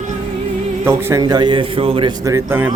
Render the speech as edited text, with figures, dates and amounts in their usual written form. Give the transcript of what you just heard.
독생자 예수 그리스도를 이 땅에.